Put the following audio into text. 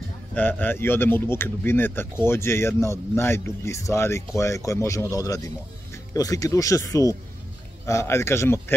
I odemo u duboke dubine je takođe jedna od najdubljih stvari koje možemo da odradimo. Evo, slike duše su, ajde kažemo,